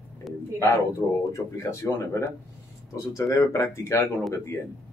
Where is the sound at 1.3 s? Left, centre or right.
Left.